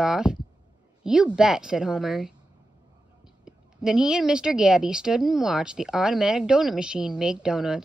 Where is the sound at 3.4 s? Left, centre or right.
Centre.